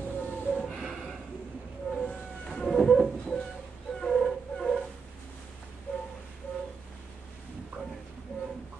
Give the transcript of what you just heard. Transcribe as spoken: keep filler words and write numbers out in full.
Connaître.